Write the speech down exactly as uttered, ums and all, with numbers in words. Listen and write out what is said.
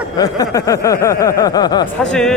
사실.